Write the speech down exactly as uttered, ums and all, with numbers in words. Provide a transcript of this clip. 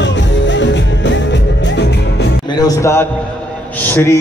मेरे उस्ताद श्री।